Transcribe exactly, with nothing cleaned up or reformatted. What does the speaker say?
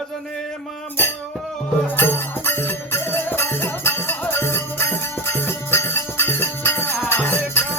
भजने मामो.